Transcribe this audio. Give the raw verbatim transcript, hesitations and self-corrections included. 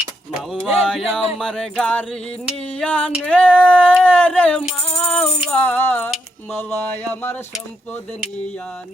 মাওয়ায় আমার গাড়ি নিয়া নে রে মাওয়া, মাওয়ায় আমার সম্পদ নিয়া।